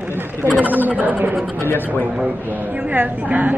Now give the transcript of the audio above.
Elias Point. Yung healthy ka.